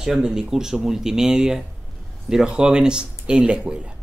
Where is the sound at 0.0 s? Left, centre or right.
Centre.